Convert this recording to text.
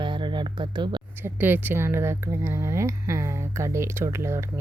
വേറൊരു അടുപ്പത്ത് ചട്ടി വെച്ച് കണ്ട് ഇതാക്കണം. ഞാനങ്ങനെ കടി ചുടൽ തുടങ്ങി.